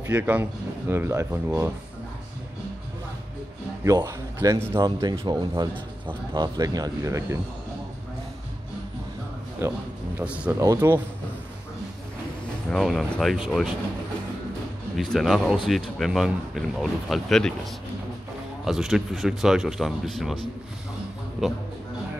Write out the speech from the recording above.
Viergang, sondern will einfach nur, ja, glänzend haben, denke ich mal, und halt ein paar Flecken halt wieder weggehen. Ja, und das ist das Auto. Ja, und dann zeige ich euch, wie es danach aussieht, wenn man mit dem Auto halt fertig ist. Also Stück für Stück zeige ich euch da ein bisschen was. So.